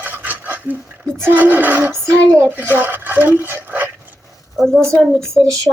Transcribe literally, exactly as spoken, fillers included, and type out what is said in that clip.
Bir tane bir mikserle yapacaktım. Ondan sonra mikseri şu